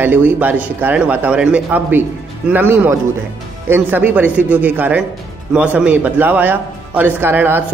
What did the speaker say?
पहले हुई बारिश के कारण वातावरण में अब भी नमी मौजूद है। इन सभी परिस्थितियों के कारण मौसम में बदलाव आया और इस कारण आज।